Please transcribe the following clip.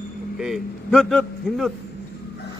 Oke. Dut, Dut, Hindut.